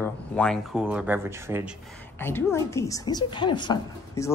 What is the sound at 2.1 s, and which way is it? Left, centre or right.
Speech, centre.